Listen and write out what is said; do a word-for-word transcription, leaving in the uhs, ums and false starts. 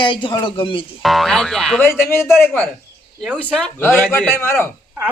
આવી જાઓ ગમે તે. હા લ્યા. તો ભાઈ તમે જતો રહો એકવાર. એવું છે? હા, એકવાર ટાઈમ મારો.